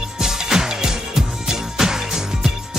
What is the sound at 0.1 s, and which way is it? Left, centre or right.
Music, centre.